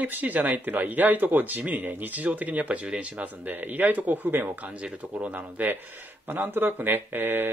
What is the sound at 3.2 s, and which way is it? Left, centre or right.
Speech, right.